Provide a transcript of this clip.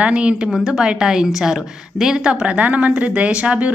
ఇంటి ముందు బైఠాయించారు. దీనితో ప్రధానమంత్రి దేశాభివృద్ధి.